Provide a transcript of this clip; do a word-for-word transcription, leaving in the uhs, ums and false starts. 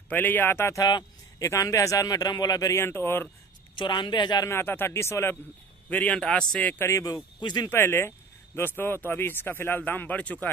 पहले ये आता था इक्यानवे हज़ार में ड्रम वाला वेरिएंट और चौरानवे हज़ार में आता था डिस्क वाला वेरिएंट आज से करीब कुछ दिन पहले दोस्तों। तो अभी इसका फ़िलहाल दाम बढ़ चुका है।